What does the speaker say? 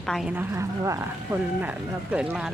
ไปนะคะเพราะว่าคนแบบเราเกิดมา